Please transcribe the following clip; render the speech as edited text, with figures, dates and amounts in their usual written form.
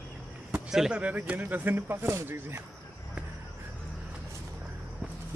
ཤ་ད་རེ་རེ་གྱོན་ནི་འགྲོ་ནི་པ་ཀ་རང་ཅིག་ཅིག།